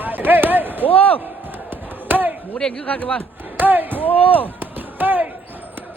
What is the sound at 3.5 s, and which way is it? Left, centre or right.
Chop, right.